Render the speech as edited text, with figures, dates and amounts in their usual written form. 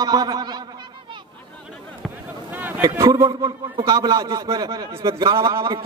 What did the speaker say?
पर एक फुटबॉल मुकाबला जिस पर गाड़ा।